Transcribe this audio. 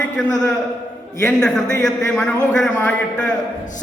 എന്റെ ഹൃദയത്തെ മനോഹരമായിട്ട്.